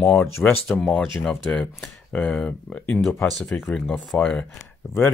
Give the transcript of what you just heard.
western margin of the Indo-Pacific Ring of Fire. Very